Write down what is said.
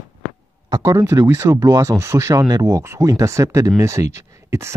According to the whistleblowers on social networks who intercepted the message, it